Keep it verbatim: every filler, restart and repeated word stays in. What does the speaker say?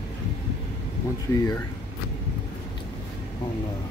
Once a year on uh,